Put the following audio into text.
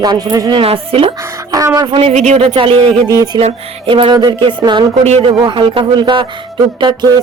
গান শুনে শুনে নাচছিল, আর আমার ফোনে ভিডিওটা চালিয়ে রেখে দিয়েছিলাম। এবার ওদেরকে স্নান করিয়ে দেবো, হালকা ফুলকা টুকটাক খেয়ে।